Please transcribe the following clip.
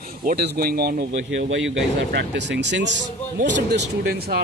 What is going on over here? Why you guys are practicing? Since most of the students are